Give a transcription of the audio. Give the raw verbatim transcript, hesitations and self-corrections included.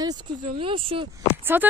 Neresi güzel oluyor? Şu zaten.